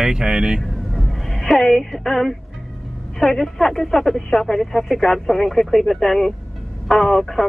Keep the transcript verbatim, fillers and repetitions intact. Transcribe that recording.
Hey, Katie. Hey, um, so I just had to stop at the shop. I just have to grab something quickly, but then I'll come.